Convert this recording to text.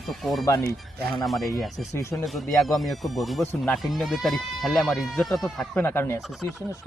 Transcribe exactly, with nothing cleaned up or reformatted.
তো কোরবানি, এখন আমার এই অ্যাসোসিয়েশনে যদি আগে আমি একটু গরু বছর না কিনে দিতে পারি, তাহলে আমার ইজ্জতটা তো থাকবে না, কারণ অ্যাসোসিয়েশনের।